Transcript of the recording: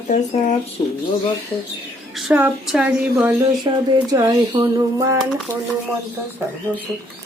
সব শুনো ভক্ত সব ছাড়ি বলো সবে জয় হনুমান। হনুমন্ত সর্বসুখ।